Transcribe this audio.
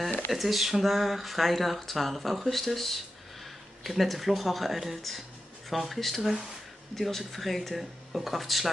Het is vandaag vrijdag 12 augustus. Ik heb net de vlog al geëdit van gisteren. Die was ik vergeten ook af te sluiten.